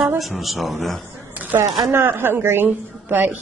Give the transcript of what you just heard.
Some soda. But I'm not hungry, but